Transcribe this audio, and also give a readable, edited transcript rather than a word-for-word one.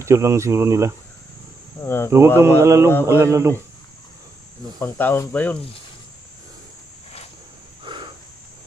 Picture lang siguro nila. Pero huwag kang mag-alala, alala dong. Ano pang taon pa yun?